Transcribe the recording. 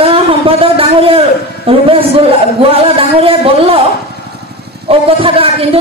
সম্পাদক ডাঙরিয়া রূপেশ গোয়ালা ডাঙরিয়া বলল ও কথাটা, কিন্তু।